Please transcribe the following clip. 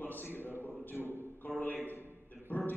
Consider to correlate the vertical.